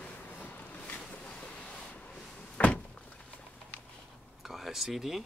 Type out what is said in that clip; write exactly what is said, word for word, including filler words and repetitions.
Kahe C D.